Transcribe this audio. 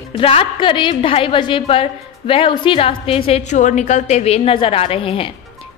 रात करीब 2:30 बजे पर वह उसी रास्ते से चोर निकलते हुए नजर आ रहे हैं।